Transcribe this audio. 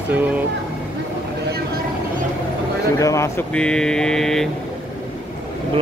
Sudah masuk di.